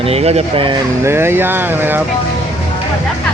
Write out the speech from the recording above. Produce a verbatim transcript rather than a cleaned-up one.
อันนี้ก็จะเป็นเนื้อย่างนะครับ